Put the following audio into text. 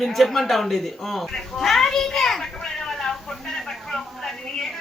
నేను చెప్పమంటా ఉండేది.